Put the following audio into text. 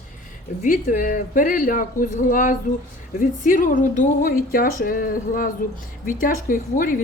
Від переляку, зглазу, від сіро-рудого і глазу, від тяжкої хворі.